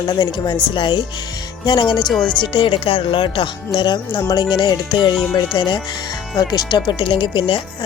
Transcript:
ഉണ്ടെന്ന് എനിക്ക് മനസ്സിലായി. ഞാനങ്ങനെ ചോദിച്ചിട്ടേ എടുക്കാറുള്ളൂ കേട്ടോ. അന്നേരം നമ്മളിങ്ങനെ എടുത്തു കഴിയുമ്പോഴത്തേന് അവർക്ക് ഇഷ്ടപ്പെട്ടില്ലെങ്കിൽ പിന്നെ.